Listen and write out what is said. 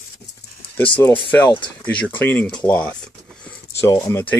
This little felt is your cleaning cloth. So I'm going to take